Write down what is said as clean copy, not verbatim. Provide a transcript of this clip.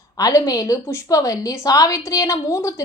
அலுமேலு, புஷ்பவல்லி, சாவித்ரி என 3.